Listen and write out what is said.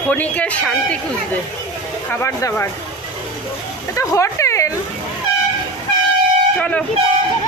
ক্ষণিকের শান্তি খুঁজতে খাবার দাবার, এটা হোটেল। চলো।